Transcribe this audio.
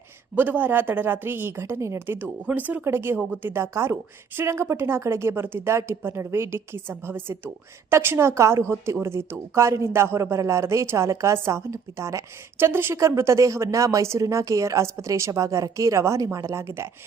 ಬುಧವಾರ ತಡರಾತ್ರಿ ಈ ಘಟನೆ ನಡೆದಿದ್ದು, ಹುಣಸೂರು ಕಡೆಗೆ ಹೋಗುತ್ತಿದ್ದ ಕಾರು ಶ್ರೀರಂಗಪಟ್ಟಣ ಕಡೆಗೆ ಬರುತ್ತಿದ್ದ ಟಿಪ್ಪರ್ ನಡುವೆ ಡಿಕ್ಕಿ ಸಂಭವಿಸಿತ್ತು. ತಕ್ಷಣ ಕಾರು ಹೊತ್ತಿ ಉರಿದಿತ್ತು. ಕಾರಿನಿಂದ ಹೊರಬರಲಾರದೆ ಚಾಲಕ ಸಾವನ್ನಪ್ಪಿದ್ದಾನೆ. ಚಂದ್ರಶೇಖರ್ ಮೃತದೇಹವನ್ನ ಮೈಸೂರಿನ ಕೆಆರ್ ಆಸ್ಪತ್ರೆ ಶವಾಗಾರಕ್ಕೆ ರವಾನೆ ಮಾಡಲಾಗಿದೆ.